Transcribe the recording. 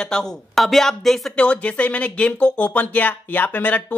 हूँ। अभी आप देख सकते हो जैसे ही मैंने गेम को ओपन किया, यहाँ पे मेरा